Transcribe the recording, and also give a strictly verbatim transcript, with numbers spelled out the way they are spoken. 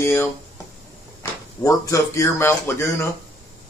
M, Work Tough Gear, Mount Laguna.